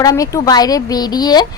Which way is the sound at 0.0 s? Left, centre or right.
Centre.